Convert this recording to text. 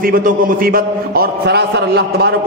मुसीबतों को मुसीबत और सरासर अल्लाह तबारक।